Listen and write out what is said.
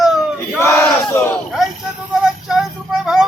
गाईच्या दुधाला 40 रुपये भाव.